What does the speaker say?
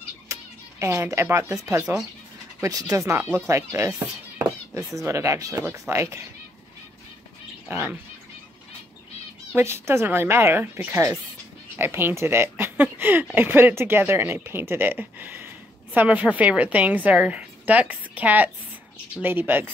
And I bought this puzzle, which does not look like this. This is what it actually looks like. Which doesn't really matter because I painted it. I put it together and I painted it. Some of her favorite things are ducks, cats, ladybugs.